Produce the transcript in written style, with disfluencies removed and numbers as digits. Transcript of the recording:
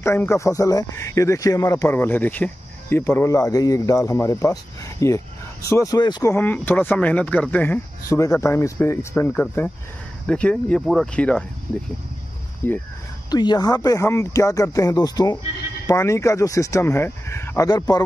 Time का फसल है। ये देखिए हमारा परवल है, देखिए ये परवल आ गई एक डाल हमारे पास। ये सुबह सुबह इसको हम थोड़ा सा मेहनत करते हैं, सुबह का टाइम इस पर एक्सपेंड करते हैं। देखिए ये पूरा खीरा है, देखिए ये। तो यहाँ पे हम क्या करते हैं दोस्तों, पानी का जो सिस्टम है, अगर परवल।